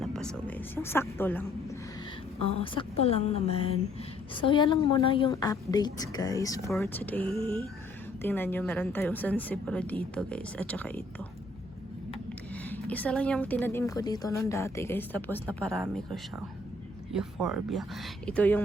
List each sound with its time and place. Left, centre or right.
0.0 s a woman's voice: centre
2.4 s a woman's voice: centre
12.6 s a woman's voice: centre